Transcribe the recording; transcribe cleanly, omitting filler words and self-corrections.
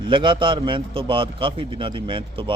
لگاتار محنت توں بعد، کافی دناں دی محنت توں بعد۔